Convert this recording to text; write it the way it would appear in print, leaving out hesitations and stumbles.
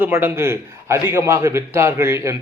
மடங்கு அதிகமாக விற்றார்கள்.